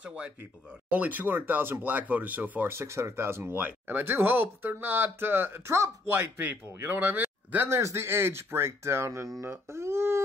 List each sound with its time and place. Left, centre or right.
0.8 s speech: right
2.7 s speech: right
7.6 s speech: right